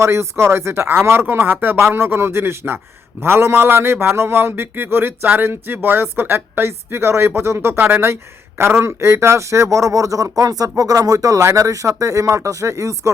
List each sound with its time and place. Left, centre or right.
0.0 s a man's voice: right